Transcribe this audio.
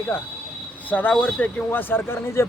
का सदावर्ते किंवा सरकारने जे.